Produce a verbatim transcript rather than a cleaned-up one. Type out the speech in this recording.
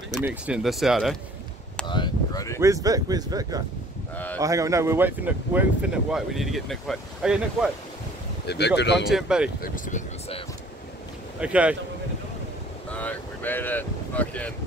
Let me extend this out, eh? Alright, ready? Where's Vic? Where's Vic going? Uh, oh, hang on. No, we're waiting for Nick. Waiting for Nick White. We need to get Nick White. Oh yeah, Nick White. Yeah, We've got content, buddy. Victor's too busy with Sam. Okay. Alright, we made it. Fucking.